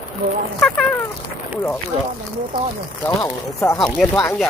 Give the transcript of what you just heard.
Ui dồi, ui dồi. Cháu hỏng, sợ hỏng điện thoại không nhỉ?